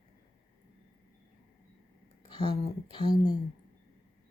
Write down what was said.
ข้างอีกข้างหนึ่ง